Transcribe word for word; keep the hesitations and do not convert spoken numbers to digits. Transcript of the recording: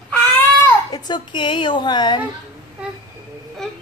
It's okay, Johan.